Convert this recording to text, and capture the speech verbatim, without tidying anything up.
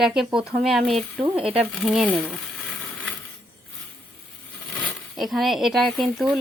এটাকে প্রথমে আমি একটু এটা ভেঙে নেব। এখানে এটা কিন্তু।